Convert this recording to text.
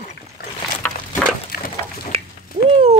Woo!